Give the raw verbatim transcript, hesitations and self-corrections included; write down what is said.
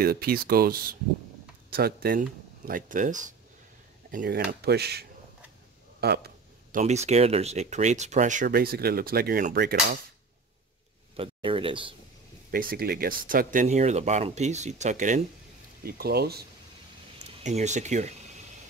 The piece goes tucked in like this, and you're gonna push up. Don't be scared, there's it creates pressure. Basically, it looks like you're gonna break it off, but there it is. Basically, it gets tucked in here, the bottom piece, you tuck it in, you close, and you're secure.